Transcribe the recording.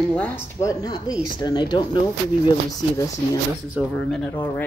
And last but not least, and I don't know if you'll be able to see this, and yeah, this is over a minute already.